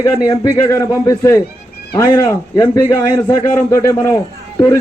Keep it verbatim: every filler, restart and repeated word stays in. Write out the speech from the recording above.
గారిని ఎంపీగా కానీ పంపిస్తే, ఆయన ఎంపీగా ఆయన సహకారంతో మనం టూరిజం.